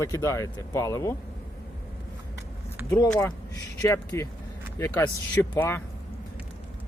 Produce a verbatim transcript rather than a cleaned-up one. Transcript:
Закидаєте паливо, дрова, щепки, якась щепа.